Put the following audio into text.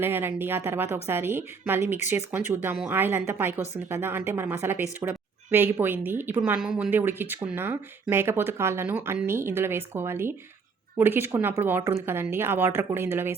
వేయాలండి. ఆ తర్వాత ఒకసారి మళ్ళీ మిక్స్ చేసుకొని చూద్దాము. ఆయిల్ అంతా పైకి వస్తుంది కదా, అంటే మన మసాలా పేస్ట్ కూడా వేగిపోయింది. ఇప్పుడు మనము ముందే ఉడికించుకున్న మేకపోతు కాళ్ళను అన్నీ ఇందులో వేసుకోవాలి. ఉడికించుకున్నప్పుడు వాటర్ ఉంది కదండి, ఆ వాటర్ కూడా ఇందులో.